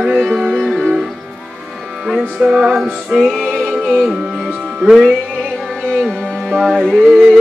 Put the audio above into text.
Rhythm and blues. I can't stop singing, it's ringing in my head.